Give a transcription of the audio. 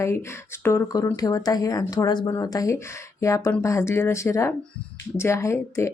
काही स्टोअर करून ठेवत आहे आणि थोडाच बनवत आहे. हे आपण भाजलेला शिरा जे आहे ते.